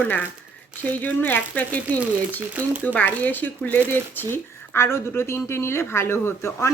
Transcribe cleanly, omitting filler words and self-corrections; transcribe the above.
না, সেই জন্য এক প্যাকেটই নিয়েছি। কিন্তু বাড়ি এসে খুলে দেখছি আরও দুটো তিনটে নিলে ভালো হতো।